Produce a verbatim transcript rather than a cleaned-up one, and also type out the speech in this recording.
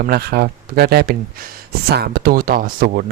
นะครับ ก็ได้เป็น สาม ประตูต่อศูนย์